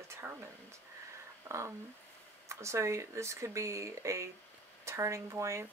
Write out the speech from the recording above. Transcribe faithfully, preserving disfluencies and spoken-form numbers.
Determined. Um, so this could be a turning point.